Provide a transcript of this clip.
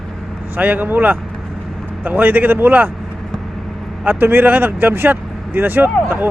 Sayang ang bola. Nakuha ni Dikit ang bola. At tumira nga, nag-jump shot. Di na shoot. Nakuha.